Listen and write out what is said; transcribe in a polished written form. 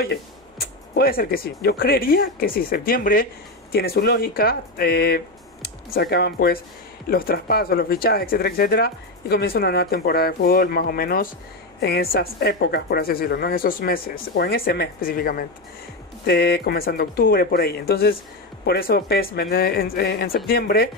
Oye, puede ser que sí. Yo creería que sí, septiembre tiene su lógica. Se acaban pues los traspasos, los fichajes, etcétera, etcétera, y comienza una nueva temporada de fútbol más o menos en esas épocas, por así decirlo, ¿no? En esos meses, o en ese mes específicamente, comenzando octubre, por ahí. Entonces, por eso PES vende en septiembre.